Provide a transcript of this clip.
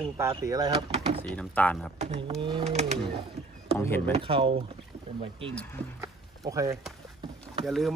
ตาสีอะไรครับ สีน้ำตาลครับ นี่ มองเห็นไหม เขา เป็นไวกิ้ง โอเค อย่าลืม